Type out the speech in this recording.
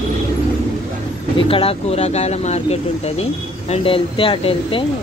ఇక్కడ కూరగాయల మార్కెట్ ఉంటుంది. అండ్ వెళ్తే అటు వెళ్తే.